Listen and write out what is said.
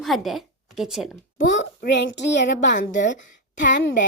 Hadi geçelim. Bu renkli yara bandı pembe.